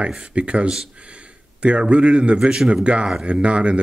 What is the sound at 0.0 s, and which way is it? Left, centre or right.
A man's voice, right.